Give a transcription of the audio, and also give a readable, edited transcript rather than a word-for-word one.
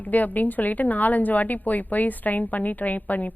அப்படின்னு சொல்லிட்டு 4-5 வாட்டி போய் போய் ஸ்ட்ரெயின் பண்ணி ட்ரை பண்ணி.